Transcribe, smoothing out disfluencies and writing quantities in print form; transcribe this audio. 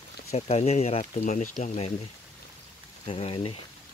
Saya tanya Ratu Manis dong. Nah ini. Nah ini.